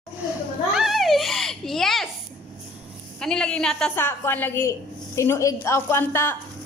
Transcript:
Ay, yes. Kani lagi nata sa kuan lagi tinuig aw kuan ta.